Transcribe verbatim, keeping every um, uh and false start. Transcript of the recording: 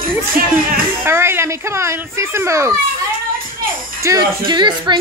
All right, Emmy, come on. Let's see some moves. I don't know what to do. Do, do your spring.